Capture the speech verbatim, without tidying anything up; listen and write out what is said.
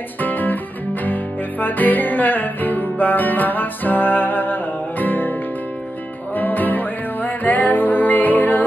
If I didn't have you by my side. Oh, you were there for me to.